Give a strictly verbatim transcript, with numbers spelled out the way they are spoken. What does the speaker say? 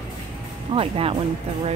I like that one with the rose.